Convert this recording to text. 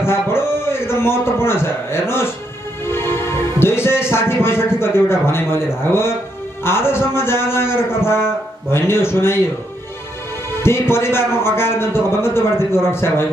कथा बडो एकदम महत्त्वपूर्ण छ। हेर्नुहोस्, 260-65 कतिवटा भने मैले भागवत आजसम्म जहाँ जहाँ गएर कथा भनियो सुनाइयो, ती परिवारमा अकाल मृत्यु अपमृत्युबाट तिनको रक्षा भएको।